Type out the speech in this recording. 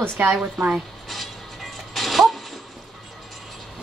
This guy with my... Oh!